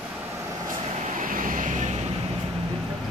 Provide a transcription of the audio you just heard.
(no speech)